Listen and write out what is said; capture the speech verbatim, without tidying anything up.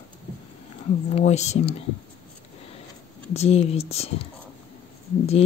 восемь, девять, десять.